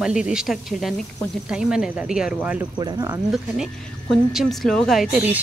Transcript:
మళ్ళీ రీస్టాక్ చేయడానికి కొంచెం టైం అనేది అడిగారు వాళ్ళు కూడా. అందుకనే కొంచెం స్లోగా అయితే.